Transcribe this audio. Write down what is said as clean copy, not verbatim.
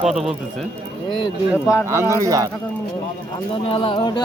কত বলতেছে?